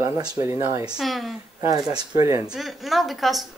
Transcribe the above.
And that's really nice. Oh, that's brilliant. No, because